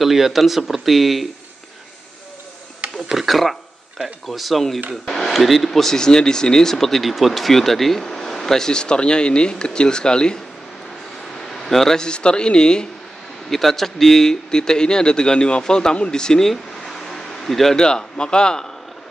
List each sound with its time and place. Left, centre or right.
0.0 s speech: centre
3.1 s speech: centre; by 10.4 s left
11.5 s a man's voice: centre
12.1 s a man's voice: left
13.5 s speech: centre
16.4 s a sound: centre
17.7 s a man's voice: centre